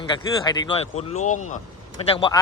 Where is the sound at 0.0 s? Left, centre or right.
Centre.